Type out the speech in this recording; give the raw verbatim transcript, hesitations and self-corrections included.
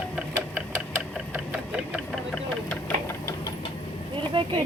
ಇರ್ಬೇಕು.